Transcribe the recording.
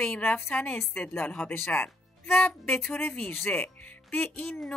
بین رفتن استدلال ها بشن و به طور ویژه به این.